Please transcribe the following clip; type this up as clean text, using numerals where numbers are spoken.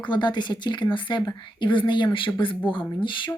Покладатися тільки на себе і визнаємо, що без Бога ми ніщо.